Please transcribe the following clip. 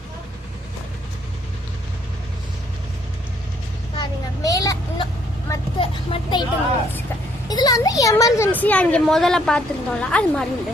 பாருங்க, மேலே இன்னும் மற்ற ஐட்டம் வச்சுருக்கேன். இதில் வந்து எமர்ஜென்சி அங்கே முதல்ல பார்த்துருந்தோம்ல, அது மாதிரி.